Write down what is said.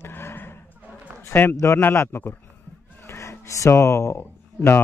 Same Dornala Atmakur. So